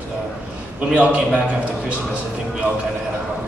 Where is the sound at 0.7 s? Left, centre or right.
Right.